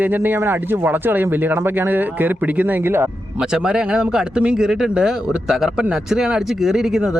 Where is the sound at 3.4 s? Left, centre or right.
Centre.